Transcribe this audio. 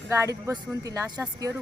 गाडीत बसून तिला शासकीय.